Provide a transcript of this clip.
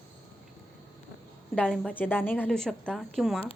डाळिंबाचे दाणे घालू शकता किंवा.